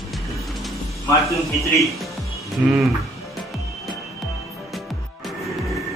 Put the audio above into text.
મરચું ખીચડી.